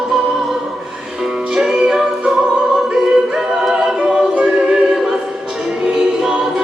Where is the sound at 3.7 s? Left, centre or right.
Centre.